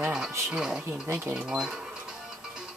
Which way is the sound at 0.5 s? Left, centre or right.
Centre.